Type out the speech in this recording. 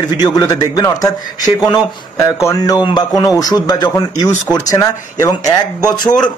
ভিডিওগুলোতে দেখবেন, অর্থাৎ সে কোনো কন্ডোম বা কোনো ওষুধ বা যখন ইউজ করছে না এবং 1 বছর।